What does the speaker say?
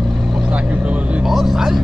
Posso estar aqui o calorzinho? Podes, olha.